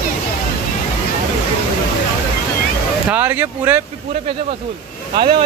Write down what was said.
थार के पूरे पूरे पैसे वसूल। आ जाओ।